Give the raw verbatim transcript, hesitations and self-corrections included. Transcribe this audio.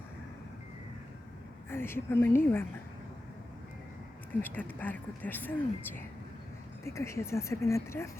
Ale się pomyliłam. W tym Stadtparku też są ludzie. Tylko siedzą sobie na trawce.